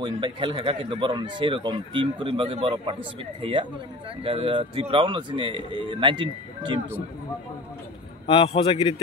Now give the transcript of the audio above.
Invite khail khaika, kintu borok ni sei rokom team kwrwi bagwi borok participate khaiya. Hingke Tripura o no chini 19 team tongo. Hojagiri.